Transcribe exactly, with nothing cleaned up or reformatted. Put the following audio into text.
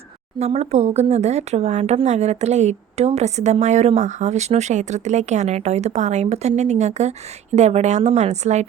നമ്മൾ പോകുന്നത് ട്രിവാൻഡ്രം നഗരത്തിലെ ഏറ്റവും പ്രസിദ്ധമായ ഒരു മഹാവിഷ്ണു ക്ഷേത്രത്തിലേക്കാണ് കേട്ടോ. ഇത് പറയുമ്പോൾ തന്നെ നിങ്ങൾക്ക് ഇതെവിടെയാണെന്ന് മനസ്സിലായി.